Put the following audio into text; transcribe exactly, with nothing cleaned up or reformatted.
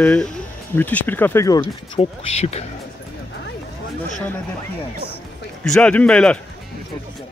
Müthiş bir kafe gördük. Çok şık. Le Chalet des Pierres. Güzel değil mi beyler? Çok güzel.